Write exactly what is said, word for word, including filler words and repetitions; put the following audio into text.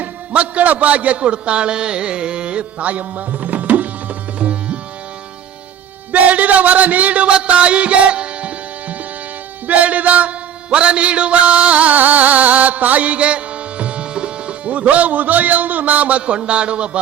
ಮಕ್ಕಳ ಭಾಗ್ಯ ಕೊಡ್ತಾಳೆ ತಾಯಮ್ಮ. ಬೇಡಿದ ವರ ನೀಡುವ ತಾಯಿಗೆ, ಬೇಡಿದ ವರ ನೀಡುವ ತಾಯಿಗೆ ಉಧೋ ಉಧೋ ಎಂದು ನಾಮ ಕೊಂಡಾಡುವ.